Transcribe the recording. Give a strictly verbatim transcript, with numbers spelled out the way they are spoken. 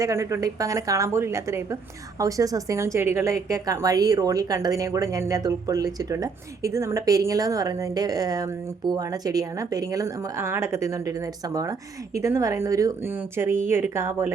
കണ്ടിട്ടുണ്ട്, ഇപ്പം അങ്ങനെ കാണാൻ പോലും ഇല്ലാത്ത ടൈപ്പ് ഔഷധ സസ്യങ്ങളും ചെടികളെയൊക്കെ വഴി റോഡിൽ കണ്ടതിനെ കൂടെ ഞാൻ ഇതിനകത്ത് ഉൾക്കൊള്ളിച്ചിട്ടുണ്ട്. ഇത് നമ്മുടെ പെരിങ്ങലം എന്ന് പറയുന്നതിന്റെ പൂവാണ്, ചെടിയാണ്. പെരിങ്ങലം നമ്മൾ ആടൊക്കെ തിന്നുകൊണ്ടിരുന്ന ഒരു സംഭവമാണ്. ഇതെന്ന് പറയുന്ന ഒരു ചെറിയൊരു കാ പോലെ.